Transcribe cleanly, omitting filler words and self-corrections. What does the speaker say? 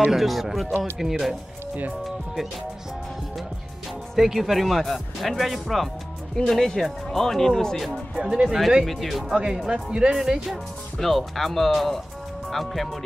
Juice fruit. Oh, Nira. Yeah. Okay. Thank you very much. And where are you from? Indonesia. Oh, Indonesia. Indonesia. Nice to meet you. Okay, nice. You know Indonesia? No, I'm Cambodian.